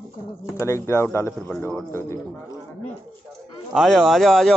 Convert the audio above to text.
चल एक और डाले फिर बल्ले और देखें। आ जाओ आ जाओ आ जाओ।